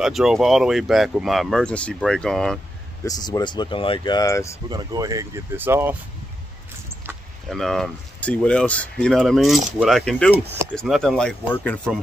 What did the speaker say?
I drove all the way back with my emergency brake on. This is what it's looking like, guys. We're gonna go ahead and get this off and see what else, you know what I mean? What I can do. It's nothing like working from